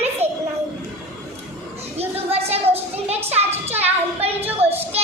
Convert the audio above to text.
येत नाही. यूट्यूबवरच्या गोष्टींपेक्षा आजीच्या लहानपणीच्या गोष्टी.